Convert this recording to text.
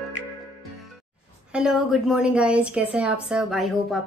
Hello good morning guys, कैसे हैं आप सब? I hope आप